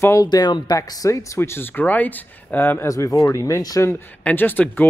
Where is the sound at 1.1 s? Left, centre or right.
Left.